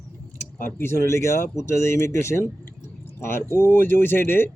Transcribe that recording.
আর পিছনে লেগা Putrajaya immigration. আর ওই যে ওই সাইডে।